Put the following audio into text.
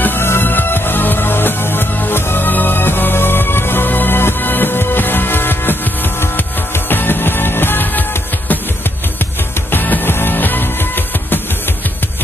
(no speech)